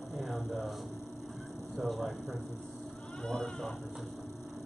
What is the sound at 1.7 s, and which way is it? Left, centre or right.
Speech, centre.